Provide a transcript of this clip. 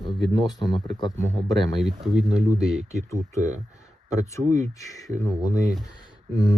Відносно, наприклад, мого Брема. І відповідно люди, які тут працюють, ну, вони.